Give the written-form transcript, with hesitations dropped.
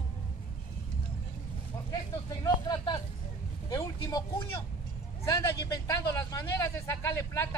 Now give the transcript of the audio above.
Porque estos tecnócratas de último cuño se andan inventando las maneras de sacarle plata.